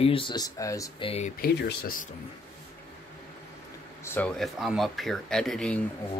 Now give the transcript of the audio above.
I use this as a pager system. So if I'm up here editing